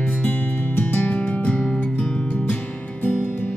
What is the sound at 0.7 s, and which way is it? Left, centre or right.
Music, left.